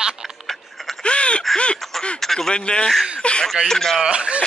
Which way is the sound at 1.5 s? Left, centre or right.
Left.